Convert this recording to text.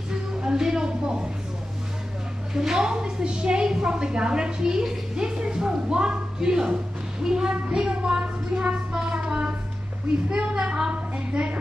A little mold. The mold is the shape from the Gouda cheese. This is for 1 kilo. We have bigger ones, we have smaller ones. We fill them up and then